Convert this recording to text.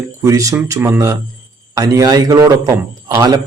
കുരിശും ചുമന്ന് അനുയായികളോടൊപ്പം.